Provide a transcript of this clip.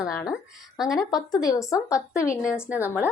അങ്ങനെ 10 ദിവസം 10 വിന്നേഴ്സിനെ നമ്മൾ.